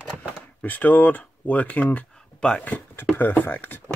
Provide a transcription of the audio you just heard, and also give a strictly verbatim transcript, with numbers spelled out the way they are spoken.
Restored, working, back to perfect.